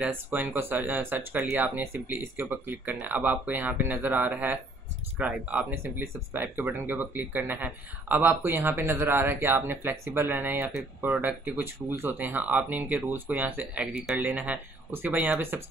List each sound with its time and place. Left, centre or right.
0.1 s speech: right
13.9 s speech: centre; by 15.6 s right